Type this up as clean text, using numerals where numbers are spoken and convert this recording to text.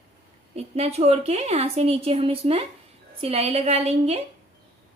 इतना छोड़ के यहाँ से नीचे हम इसमें सिलाई लगा लेंगे।